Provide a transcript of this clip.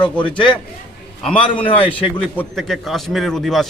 করেছে, আমার মনে হয় সেগুলি প্রত্যেকে কাশ্মীরের অধিবাসী।